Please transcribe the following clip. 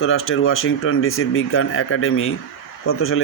যুক্তরাষ্ট্রের ওয়াশিংটন ডিসির বিজ্ঞান একাডেমি কত সালে?